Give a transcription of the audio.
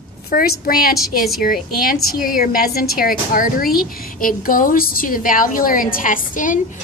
First branch is your anterior mesenteric artery. It goes to the valvular intestine.